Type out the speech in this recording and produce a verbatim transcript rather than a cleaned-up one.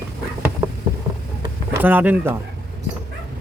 Buksan natin ito.